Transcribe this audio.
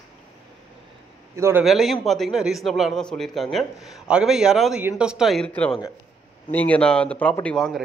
இதோட விலையும் பார்த்தீங்கன்னா ரீசனபிளானதாக சொல்லியிருக்காங்க. ஆகவே யாராவது இன்ட்ரெஸ்ட்டாக இருக்கிறவங்க நீங்கள் நான் அந்த ப்ராப்பர்ட்டி வாங்க.